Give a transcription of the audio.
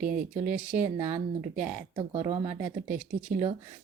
চলে এসছে। নান রুটিটা এত গরম আর এত টেস্টি ছিল।